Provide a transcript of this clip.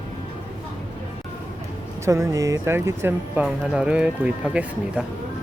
저는 이 딸기잼빵 하나를 구입하겠습니다.